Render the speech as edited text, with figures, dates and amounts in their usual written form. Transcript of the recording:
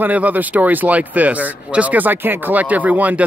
Plenty of other stories like this. Just because I can't collect every one doesn't